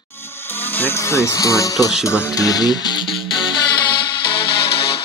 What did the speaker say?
Next one is for Toshiba TV.